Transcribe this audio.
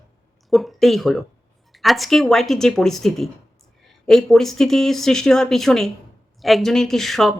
করতেই হলো। আজকে ওয়াইটির যে পরিস্থিতি, এই পরিস্থিতি সৃষ্টি হওয়ার পিছনে একজনের কি সব?